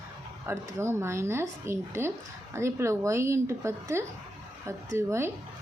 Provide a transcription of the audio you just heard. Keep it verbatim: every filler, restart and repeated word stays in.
அடுத்து பாருங்க, minus into அதே போல் ஒய் இன்ட்டு பத்து, பத்து ஒய்.